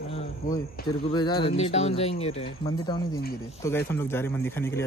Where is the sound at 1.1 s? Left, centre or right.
Centre.